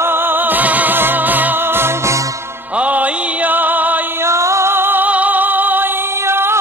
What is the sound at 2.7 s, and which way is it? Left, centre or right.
Music, right.